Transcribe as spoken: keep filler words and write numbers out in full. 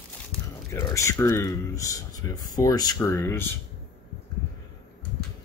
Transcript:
We'll get our screws. So we have four screws.